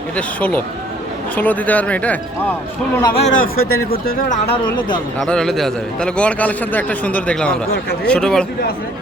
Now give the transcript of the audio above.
এটা 16, 16 দিতে পারবেন এটা? হ্যাঁ, 16 না ভাই, এটা শয়তানি করতে হবে, 18 হলে দেওয়া যাবে। 18 হলে দেওয়া যাবে। তাহলে গড় কালেকশন তো একটা সুন্দর দেখলাম আমরা, ছোট বড়।